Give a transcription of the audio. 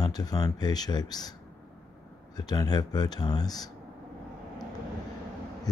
Hard to find pear shapes that don't have bow ties.